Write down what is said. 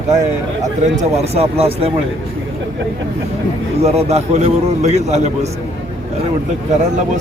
काय अत्र्यांचा वारसा आपला असल्यामुळे जरा दाखवल्याबरोबर लगेच आल्या बस. अरे म्हटलं, कराडला बस.